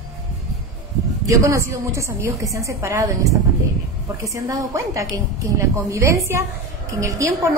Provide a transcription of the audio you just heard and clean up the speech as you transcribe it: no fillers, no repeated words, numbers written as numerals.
Yo he conocido muchos amigos que se han separado en esta pandemia, porque se han dado cuenta que en la convivencia, que en el tiempo no